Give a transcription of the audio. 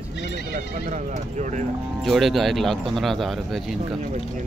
जोड़े का 1,15,000 रुपये जी इनका।